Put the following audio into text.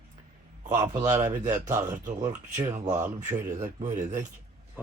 Kapılara bir de takır tukur çıkın bakalım şöyle dek böyle dek.